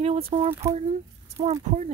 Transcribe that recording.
You know what's more important? What's more important?